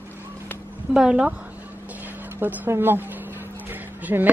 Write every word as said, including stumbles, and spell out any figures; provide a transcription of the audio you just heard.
Bah alors, autrement, je vais mettre